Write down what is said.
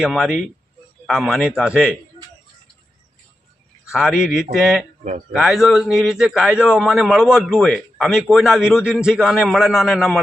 અમારી આ માન્યતા છે. સારી રીતે કાયદોની રીતે કાયદો અમને મળવો જ જોઈએ. અમે કોઈના વિરોધી નથી કે આને મળે ને આને ન મળે.